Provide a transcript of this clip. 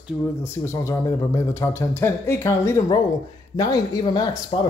Let's see what songs are made up made the top 10. 10, Akon, Lead and Roll. 9, Ava Max, Spotify.